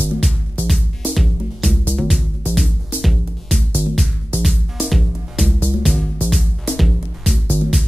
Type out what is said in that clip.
(no speech)